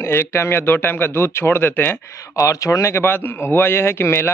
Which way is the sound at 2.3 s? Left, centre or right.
Left.